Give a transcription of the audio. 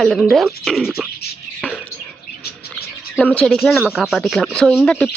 இருந்து நம்ம செடிகளை நம்ம காப்பாற்றிக்கலாம். ஸோ இந்த டிப்ஸ்.